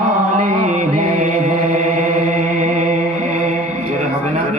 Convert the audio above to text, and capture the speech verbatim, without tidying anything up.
हैं। জোরে হবে না?